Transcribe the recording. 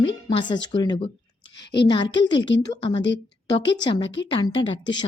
Minute massage করে নেব। এই নারকেল তেল কিন্তু আমাদের ত্বকের চামড়াকে টান টান রাখতে।